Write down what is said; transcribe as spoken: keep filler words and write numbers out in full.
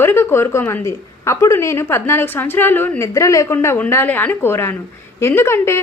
కోరిక కోరుకోమంది. అప్పుడు నేను పద్నాలుగు సంవత్సరాలు నిద్ర లేకుండా ఉండాలి అని కోరాను. ఎందుకంటే.